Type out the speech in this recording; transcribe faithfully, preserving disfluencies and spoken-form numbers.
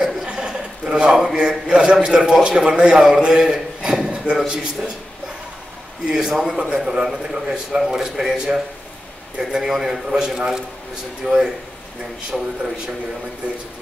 Pero sí, muy bien. Gracias a mister Fox, que fue el mediador de, de los chistes. Y estamos muy contentos. Realmente creo que es la mejor experiencia que he tenido a nivel profesional, en el sentido de, de un show de televisión y obviamente en el sentido